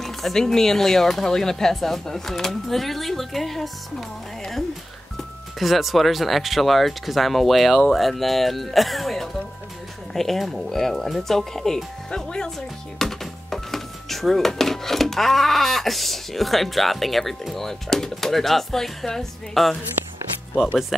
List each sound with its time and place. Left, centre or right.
0.0 s speech: centre
5.6 s speech: centre
20.6 s speech: centre